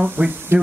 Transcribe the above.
We do.